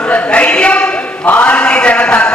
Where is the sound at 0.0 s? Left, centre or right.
Left.